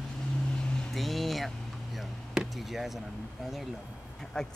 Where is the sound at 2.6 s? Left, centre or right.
Centre.